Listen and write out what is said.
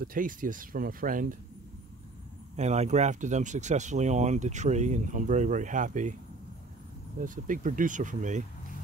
The tastiest from a friend, and I grafted them successfully on the tree, and I'm very, very happy. It's a big producer for me.